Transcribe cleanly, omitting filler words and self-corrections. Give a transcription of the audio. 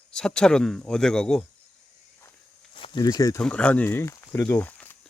사찰은 어디 가고 이렇게 덩그러니 그래도.